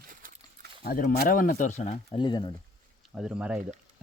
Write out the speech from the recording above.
ಅದ್ರ ಮರವನ್ನು ತೋರಿಸೋಣ. ಅಲ್ಲಿದೆ ನೋಡಿ ಅದ್ರ ಮರ ಇದು.